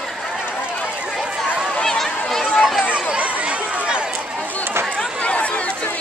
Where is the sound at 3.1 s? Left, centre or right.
Right.